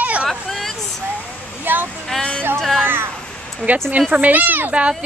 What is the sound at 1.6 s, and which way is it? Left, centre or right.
Speech, right.